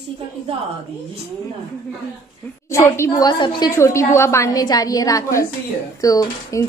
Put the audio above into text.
छोटी बुआ, सबसे छोटी बुआ बांधने जा रही है राखी, तो।